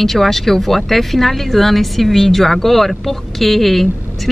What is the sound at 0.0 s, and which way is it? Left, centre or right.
Speech, centre.